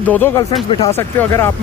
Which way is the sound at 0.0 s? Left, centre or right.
Centre.